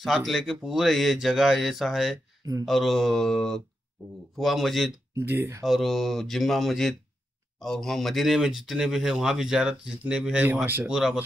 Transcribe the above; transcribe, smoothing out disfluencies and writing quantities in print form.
साथ लेके पूरे ये जगह ऐसा है और कुआ मस्जिद और जुम्मा मस्जिद और वहाँ मदीने में जितने भी है वहाँ भी ज़ियारत जितने भी है वहाँ पूरा।